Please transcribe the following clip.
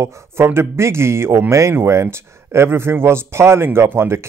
From the biggie or main vent, everything was piling up on the